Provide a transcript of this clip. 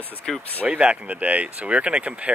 Mrs. Coop's way back in the day. So we're going to compare.